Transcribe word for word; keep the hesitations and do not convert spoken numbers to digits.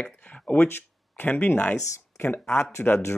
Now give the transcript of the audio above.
Which can be nice, can add to that.